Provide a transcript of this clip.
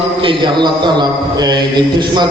যে আল্লাহ তাআলা নির্দেশনা।